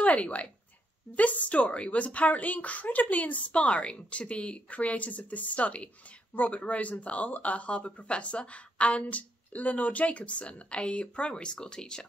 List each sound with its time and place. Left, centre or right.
0.0 s speech: left